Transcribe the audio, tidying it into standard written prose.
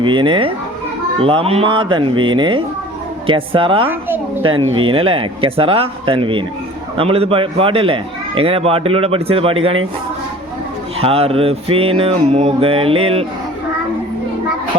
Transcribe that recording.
തൻവീന്, ലമ്മ തൻവീന്, കെസറ തൻവീൻ അല്ലേ? കെസറ തൻവീന്. നമ്മളിത് പാടല്ലേ? എങ്ങനെ പാട്ടിലൂടെ പഠിച്ചത്? പാടിക്കാണി. ഹർഫിന് മുകളിൽ.